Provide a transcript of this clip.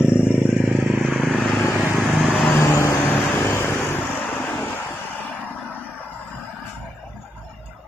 (no speech)